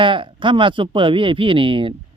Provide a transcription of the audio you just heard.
คำว่าซุปเปอร์ VIP นี่